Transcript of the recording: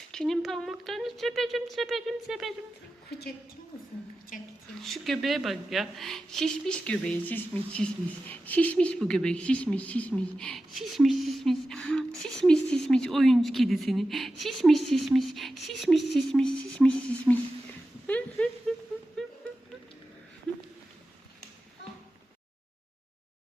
Senin parmaklarını severim, severim, severim. Kucakçı mısın kucakçı? Şu göbeğe bak ya. Şişmiş göbeği, şişmiş, şişmiş. Şişmiş bu göbek, şişmiş, şişmiş. Şişmiş, şişmiş. Şişmiş, şişmiş oyuncu kedisini. Şişmiş, şişmiş. Şişmiş, şişmiş, şişmiş, şişmiş.